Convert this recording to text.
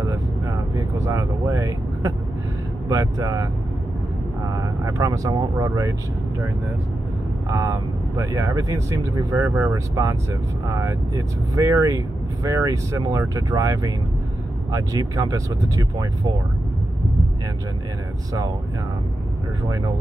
The vehicles out of the way, but I promise I won't road rage during this. But yeah, everything seems to be very, very responsive. It's very, very similar to driving a Jeep Compass with the 2.4 engine in it. So there's really no